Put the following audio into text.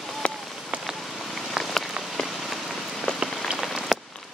(no speech)